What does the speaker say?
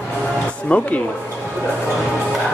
Smoky.